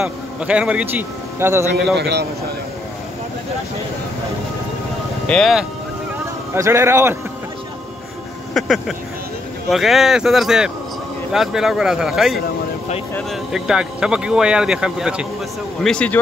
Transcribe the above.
بخیر مرګ چی تاسو سره ملاو کړه. اے سړی راول. بخیر صدر صاحب، لاس ملاو کړه سره. خی ټیک ټاک. څه پکې وای یار، د خلکو ته چې میسج.